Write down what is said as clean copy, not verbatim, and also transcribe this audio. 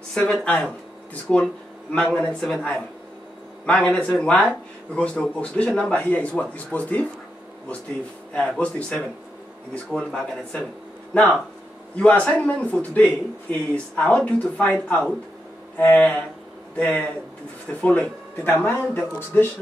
7 ion. It is called manganate 7 ion. Manganate 7, why? Because the oxidation number here is what? Is positive 7. It is called manganate 7. Now, your assignment for today is I want you to find out the following. Determine the oxidation